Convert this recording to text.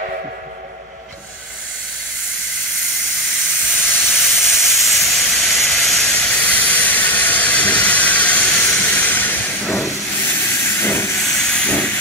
(no speech)